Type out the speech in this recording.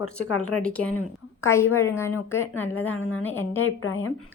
കുറച്ച് കളറടിക്കാനും കൈ വഴങ്ങാനും ഒക്കെ നല്ലതാണെന്നാണ് എന്റെ അഭിപ്രായം.